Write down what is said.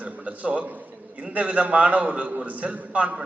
பண்ணுறது. ஸோ இந்த விதமான ஒரு செல்ஃப் கான்ஃபிடன்ஸ்.